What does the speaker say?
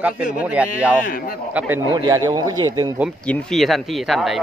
ก็เป็นหมูแดดเดียว ก็เป็นหมูแดดเดียว ผมก็เยตึง ผมกินฟรีทันทีทันใด